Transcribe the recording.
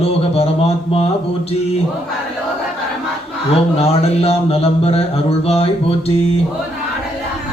லோக பரமாத்மா போற்றி. ஓம் நாடெல்லாம் நலம்பெற அருள்வாய் போற்றி.